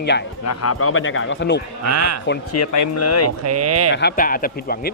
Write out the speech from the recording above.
ใหญ่นะครับแล้วก็บรรยากาศก็สนุกนะครับคนเชียร์เต็มเลย โอเค นะครับแต่อาจจะผิดหวังนิด